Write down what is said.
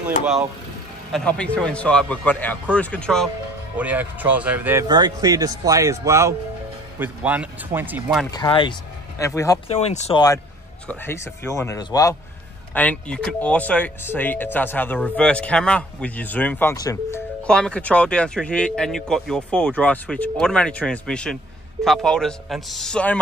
Well. And hopping through inside, we've got our cruise control, audio controls over there, very clear display as well with 121 Ks. And if we hop through inside, it's got heaps of fuel in it as well. And you can also see it does have the reverse camera with your zoom function. Climate control down through here, and you've got your four-wheel drive switch, automatic transmission, cup holders, and so much.